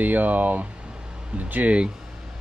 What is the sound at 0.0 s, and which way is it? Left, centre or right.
Speech, right.